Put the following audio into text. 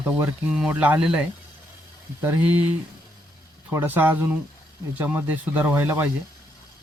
आता वर्किंग मोडला आलेलं आहे, तरीही थोडासा अजून याच्यामध्ये सुधार व्हायला पाहिजे.